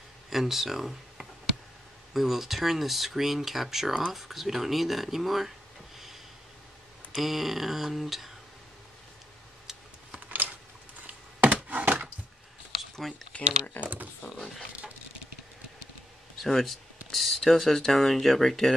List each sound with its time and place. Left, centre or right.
0.3 s a sound: centre
2.1 s speech: centre
7.2 s speech: centre
11.4 s a sound: right
13.0 s speech: centre
13.8 s speech: left
14.2 s speech: left
16.3 s speech: centre